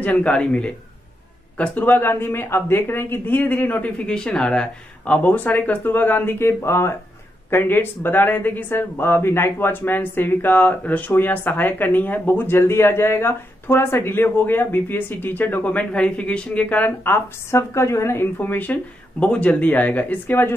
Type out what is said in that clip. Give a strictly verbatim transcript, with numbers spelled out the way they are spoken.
जानकारी मिले। कस्तूरबा गांधी में आप देख रहे हैं कि धीरे धीरे नोटिफिकेशन आ रहा है। बहुत सारे कस्तूरबा गांधी के कैंडिडेट्स बता रहे थे कि सर अभी नाइट वॉचमैन, सेविका, रसोइया, सहायक का नहीं है, बहुत जल्दी आ जाएगा। थोड़ा सा डिले हो गया B P S C teacher document verification के कारण। आप सबका जो है ना इंफॉर्मेशन बहुत जल्दी आएगा। इसके बाद जो।